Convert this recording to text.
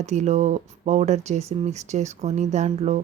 Powder చేసి mix చేసుకొని దాంట్లో.